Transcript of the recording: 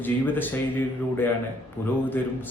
ജീവിതശൈലിയിലൂടെയാണ് പുരോഹിതരും.